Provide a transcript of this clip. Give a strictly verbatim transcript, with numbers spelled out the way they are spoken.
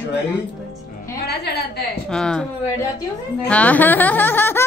बड़ा चढ़ाता है। हाँ। बैठ जाती हूँ। हाँ।